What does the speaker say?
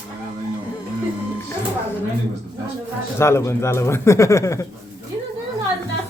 Well, they know a winner when they see it. Randy was the best. झालं पण, झालं पण.